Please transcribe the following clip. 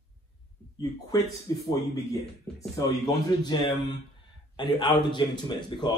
You quit before you begin. So you go into the gym and you're out of the gym in 2 minutes because